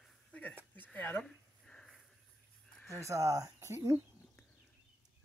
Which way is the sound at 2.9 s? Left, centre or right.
Right.